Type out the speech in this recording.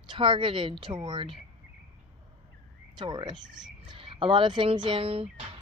Targeted toward tourists. A lot of things in